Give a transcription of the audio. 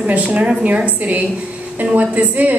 Commissioner of New York City. And what this is,